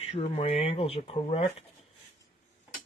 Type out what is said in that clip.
Sure my angles are correct.